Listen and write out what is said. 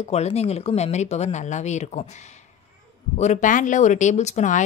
குழந்தைங்களுக்கும் memory power நல்லாவே இருக்கும். ஒரு பேனில் ஒரு table spoon oil.